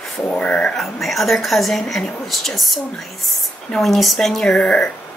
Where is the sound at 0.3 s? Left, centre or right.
Centre.